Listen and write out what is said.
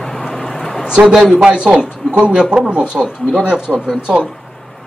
So there we buy salt because we have problem of salt. We don't have salt, and salt.